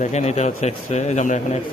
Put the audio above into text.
দেখেন, এটা হচ্ছে এক্স রে। এই যে আমরা এখন।